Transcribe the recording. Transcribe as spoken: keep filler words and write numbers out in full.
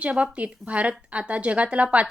बाबतीत भारत आता जगातला पाच.